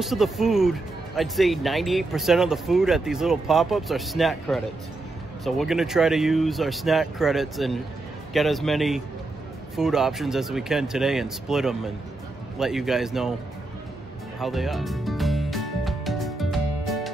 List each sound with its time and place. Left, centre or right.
0.0 s speech: centre
14.4 s music: centre